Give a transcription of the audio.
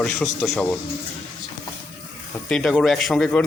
সুস্থ সবল। তিনটা গরু একসঙ্গে করে।